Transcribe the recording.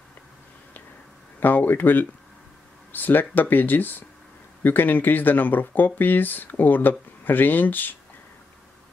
Now it will select the pages. You can increase the number of copies or the range.